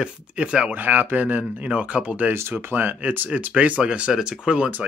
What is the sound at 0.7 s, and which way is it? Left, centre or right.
Speech, right.